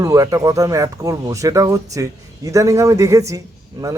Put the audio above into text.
একটা কথা আমি অ্যাড করব, সেটা হচ্ছে ইদানিং আমি দেখেছি মানে।